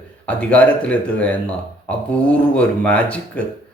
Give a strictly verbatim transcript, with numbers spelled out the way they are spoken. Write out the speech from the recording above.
അധികാരത്തിലെത്തുക എന്ന അപൂർവ ഒരു മാജിക്.